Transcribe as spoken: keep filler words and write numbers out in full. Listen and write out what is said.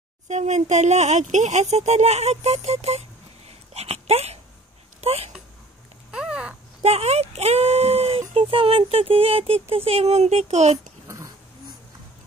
Samantala, agdi, asa talaag, ta, ta, ta. Laag, ta, ta. Laag, ay. Kinsa man to diya dito sa imong likod.